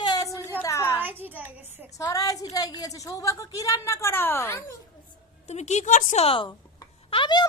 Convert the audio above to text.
সুজিতা ছড়াই ছিটায় গেছে। ছড়াই ছিটাই গিয়েছে। সৌভাগ্য, কি রান্না করো তুমি? কি করছো? আমিও।